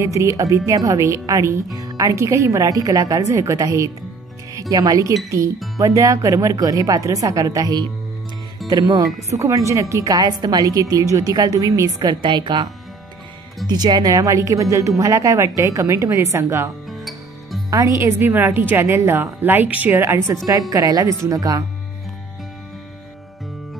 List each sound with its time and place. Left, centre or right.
0.0 s a woman's voice: right
8.6 s a woman's voice: right
11.3 s speech: right
12.0 s a woman's voice: right
13.7 s a woman's voice: right
16.9 s music: centre
17.6 s speech: right
17.9 s a woman's voice: right
20.1 s speech: right